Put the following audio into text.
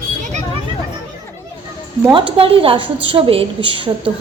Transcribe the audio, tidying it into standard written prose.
মঠবাড়ি রাস উৎসবের বিশেষত্ব।